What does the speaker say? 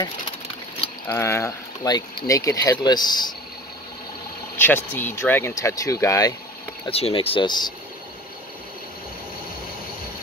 Like naked, headless, chesty dragon tattoo guy. That's who makes this.